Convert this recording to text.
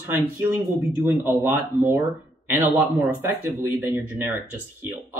Time healing will be doing a lot more and a lot more effectively than your generic just heal.